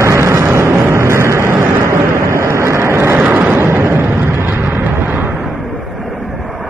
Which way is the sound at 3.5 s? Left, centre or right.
Right.